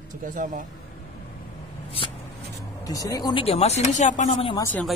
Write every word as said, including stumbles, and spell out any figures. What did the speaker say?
Juga sama. Di sini unik ya, Mas. Ini siapa namanya, Mas, yang kayak